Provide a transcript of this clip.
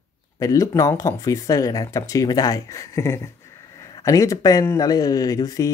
เป็นลูกน้องของฟรีเซอร์นะจำชื่อไม่ได้ อันนี้ก็จะเป็นอะไรเอ่ยดูซิ